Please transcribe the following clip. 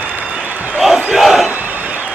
Asker!